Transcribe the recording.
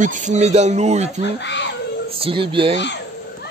Te filmer dans l'eau et tout, ce serait bien.